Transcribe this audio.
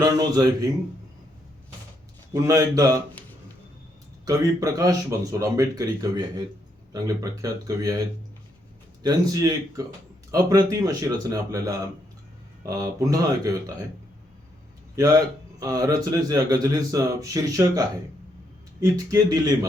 मित्रांनो, जय भीम. पुन्हा एकदा कवी प्रकाश बनसोड, आंबेडकरी कवी आहेत, चांगले प्रख्यात कवी आहेत, त्यांची एक अप्रतिम अशी रचना आपल्याला पुन्हा ऐकवत आहे. या रचनेचे, या गझलेचं शीर्षक आहे इतके दिले मला.